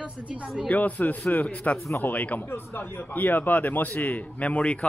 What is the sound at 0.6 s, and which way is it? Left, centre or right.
A man's voice, left.